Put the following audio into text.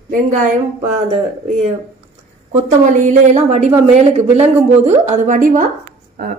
வெங்காயம் அந்த கொத்தமல்லி இலையெல்லாம் வடிவாக மேலுக்கு விளங்கும் போது அது வடிவாக.